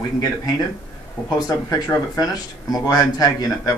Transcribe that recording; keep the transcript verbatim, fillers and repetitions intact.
We can get it painted. We'll post up a picture of it finished, and we'll go ahead and tag you in it. That